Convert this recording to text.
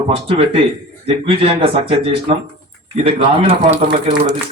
First పెట్టి దిగ్విజయంగా success చేసినాం. ఇది గ్రామీణ ప్రాంతంలోకి కూడా.